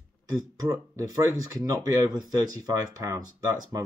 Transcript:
The fragrance cannot be over £35. That's my